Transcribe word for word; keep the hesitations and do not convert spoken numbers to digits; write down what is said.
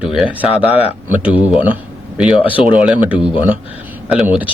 တူတယ်စာသားကမတူဘူးပေါ့နော်ပြီးတော့အဆိုတော်လည်းမတူဘူးပေါ့နော်အဲ့လိုမျိုး။